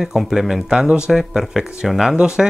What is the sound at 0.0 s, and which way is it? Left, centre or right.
Speech, centre.